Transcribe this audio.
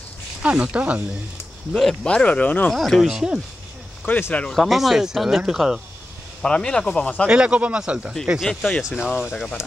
Ah, notable. Es bárbaro, ¿no? Bárbaro. Qué visión. ¿Cuál es el árbol? Jamás más tan despejado. Para mí es la copa más alta. Es la copa más alta. Sí, esa. Esto y hace una obra acá para.